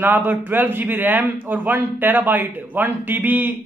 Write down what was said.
जनाब 12 GB RAM और 1 terabyte 1 TB।